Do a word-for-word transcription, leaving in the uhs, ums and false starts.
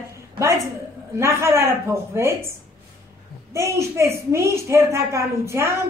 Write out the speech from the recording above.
Բայց նախարարը փոխվեց, դե ինչպես միշտ հերթականությամբ։